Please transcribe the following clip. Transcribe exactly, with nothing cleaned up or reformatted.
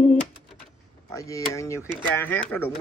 Tại vì nhiều khi ca hát nó đụng.